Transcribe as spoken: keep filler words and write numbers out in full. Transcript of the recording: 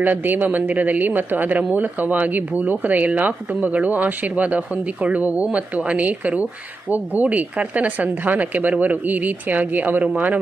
ದೇವಮಂದಿರದಲ್ಲಿ ಮತ್ತು ಅದರ ಮೂಲಕವಾಗಿ ಭೂಲೋಕದ ಎಲ್ಲಾ ಕುಟುಂಬಗಳು ಆಶೀರ್ವಾದ ಹೊಂದಿಕೊಳ್ಳುವವು ಮತ್ತು ಅನೇಕರು ಒಗ್ಗೂಡಿ ಕರ್ತನ ಸಂಧಾನಕ್ಕೆ ಬರುವರು. ಈ ರೀತಿಯಾಗಿ ಅವರು ಮಾನವ.